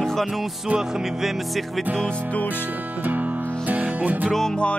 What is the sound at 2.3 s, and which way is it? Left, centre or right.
Music, left.